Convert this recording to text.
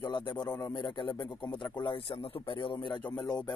Yo la devoro, no, mira que les vengo como Drácula iniciando su periodo, mira, yo me lo veo.